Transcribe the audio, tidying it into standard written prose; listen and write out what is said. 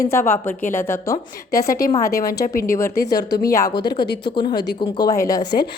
वापर केला जातो. त्यासाठी महादेवांच्या पिंडीवरती जर तुम्ही या अगोदर कधी चुकून हळदी कुंकू वाहिलं असेल.